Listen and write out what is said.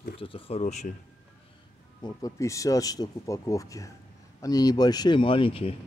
Вот это хороший. Вот по 50 штук упаковки. Они небольшие, маленькие.